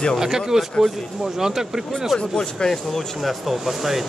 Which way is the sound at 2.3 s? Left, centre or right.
Left.